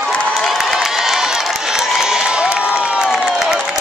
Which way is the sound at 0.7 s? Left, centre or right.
Centre.